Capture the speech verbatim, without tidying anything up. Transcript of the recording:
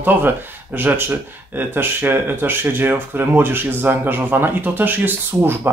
Rzeczy też się, też się dzieją, w które młodzież jest zaangażowana i to też jest służba.